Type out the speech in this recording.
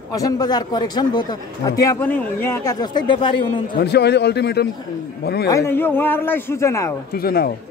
असन बजार करेक्सन भयो त, त्यहाँ पनि यहाँका जस्तै व्यापारी हुनुहुन्छ। भनेपछि अहिले अल्टिमेटम भनौँ होइन, यो उहाँहरूलाई सूचना हो। सूचना हो।